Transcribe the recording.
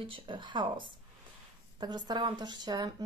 Chaos. Także starałam też się